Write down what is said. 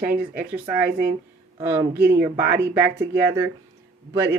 Changes, exercising, getting your body back together. But if